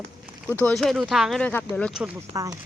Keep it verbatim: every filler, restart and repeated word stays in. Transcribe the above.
คุณโทช่วยดูทางให้ด้วยครับ เดี๋ยวรถชนผมตาย